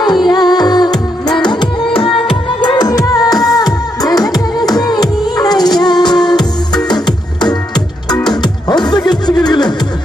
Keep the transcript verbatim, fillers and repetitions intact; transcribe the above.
Алты кетти, келгиле.